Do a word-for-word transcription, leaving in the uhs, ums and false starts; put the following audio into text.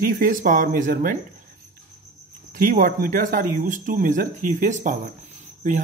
Three phase power measurement, three watt meters are used to measure three phase power. तो यहाँ।